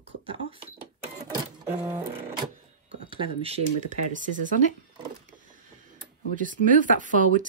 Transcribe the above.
Cut that off. Got a clever machine with a pair of scissors on it. And we'll just move that forward.